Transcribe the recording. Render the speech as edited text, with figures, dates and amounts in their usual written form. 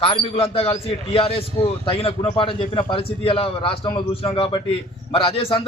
కార్మికులంతా కలిసి టీఆర్ఎస్కు తగిన గుణపాఠం చెప్పిన పరిస్థితి ఇలా రాష్ట్రంలో చూసినాం. కాబట్టి మరి అదే.